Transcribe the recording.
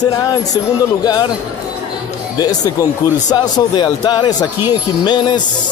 Será el segundo lugar de este concursazo de altares aquí en Jiménez?